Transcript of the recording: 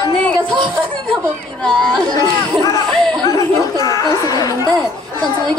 막내가 서운했나 봅니다. 막내한테 못 갈 수도 있는데 일단 저희가.